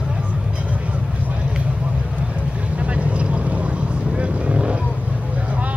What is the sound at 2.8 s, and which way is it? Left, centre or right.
Vehicle, right.